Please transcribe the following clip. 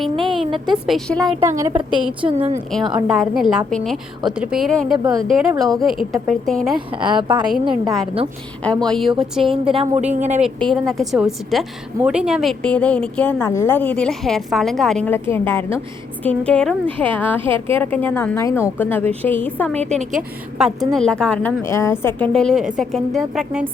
പിന്നെ ഇന്നത്തെ സ്പെഷ്യലായിട്ട് അങ്ങനെ പ്രത്യേകിച്ചൊന്നും ഉണ്ടായിരുന്നില്ല. പിന്നെ ഒത്തിരി പേര് എന്റെ ബർത്ത്ഡേയുടെ വ്ളോഗ് ഇട്ടപ്പോഴത്തേന് പറയുന്നുണ്ടായിരുന്നു, അയ്യോ കൊച്ചേ എന്തിനാ മുടി ഇങ്ങനെ വെട്ടിയതെന്നൊക്കെ ചോദിച്ചിട്ട്. മുടി ഞാൻ വെട്ടിയത് എനിക്ക് നല്ല രീതിയിൽ ഹെയർ ഫാളും കാര്യങ്ങളൊക്കെ ഉണ്ടായിരുന്നു. സ്കിൻ കെയറും ഹെയർ കെയറൊക്കെ ഞാൻ നന്നായി നോക്കുന്നു. പക്ഷേ ഈ സമയത്ത് എനിക്ക് പറ്റുന്നില്ല. കാരണം സെക്കൻഡ് പ്രഗ്നൻസി.